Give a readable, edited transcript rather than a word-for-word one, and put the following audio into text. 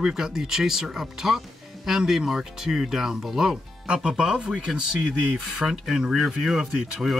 We've got the Chaser up top and the Mark II down below. Up above, we can see the front and rear view of the Toyo.